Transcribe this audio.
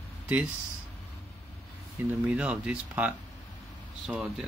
This in the middle of this part, so